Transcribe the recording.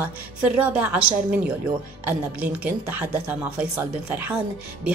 في 14 من يوليو أن بلينكن تحدث مع فيصل بن فرحان.